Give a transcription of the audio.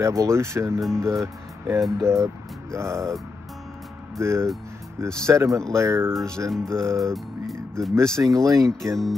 Evolution and the sediment layers and the missing link and